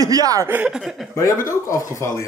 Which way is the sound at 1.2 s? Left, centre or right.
Left.